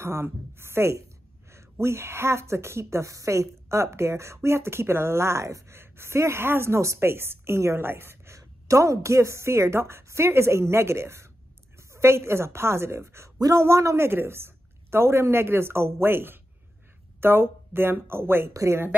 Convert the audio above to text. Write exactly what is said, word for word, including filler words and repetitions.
Faith. We have to keep the faith up there. We have to keep it alive. Fear has no space in your life. Don't give fear. Don't. Fear is a negative. Faith is a positive. We don't want no negatives. Throw them negatives away. Throw them away. Put it in a bag.